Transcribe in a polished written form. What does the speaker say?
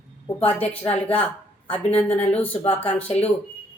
ఉపాధ్యక్షురాలుగా అభినందనలు, శుభాకాంక్షలు.